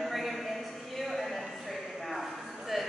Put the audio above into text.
Bring him into you and then straighten him out. It's a